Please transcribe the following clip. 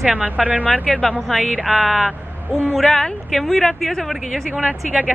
Se llama el Farmer Market. Vamos a ir a un mural que es muy gracioso porque yo sigo a una chica que